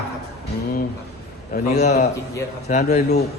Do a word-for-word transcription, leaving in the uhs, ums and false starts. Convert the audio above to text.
อืมแต่วันนี้ก็ จิกเยอะครับ ชนะด้วยลูก